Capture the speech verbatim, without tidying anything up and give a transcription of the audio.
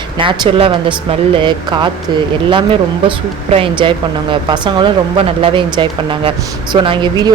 நேச்சுரலாக வந்த ஸ்மெல்லு, காற்று எல்லாமே ரொம்ப சூப்பராக என்ஜாய் பண்ணாங்க. பசங்களும் ரொம்ப நல்லாவே என்ஜாய் பண்ணாங்க. ஸோ நான் இங்கே வீடியோ.